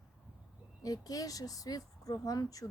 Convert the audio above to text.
Який же світ кругом чудовий.